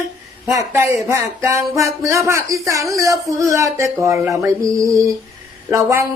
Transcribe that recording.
ภาคใต้ภาคกลางภาคเหนือภาคอีสานเหลือเฟือ แต่ก่อนเราไม่มี ระวัง